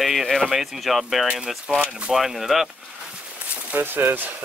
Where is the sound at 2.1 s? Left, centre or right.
Centre.